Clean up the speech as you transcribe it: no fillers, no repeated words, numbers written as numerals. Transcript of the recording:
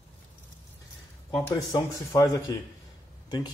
Com a pressão que se faz aqui. Tem que